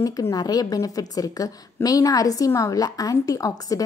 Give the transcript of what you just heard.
நிறைய பெனிஃபிட்ஸ் இருக்குது. மெயினாக அரிசி மாவில் ஆன்டி ஆக்சிடென்ட்.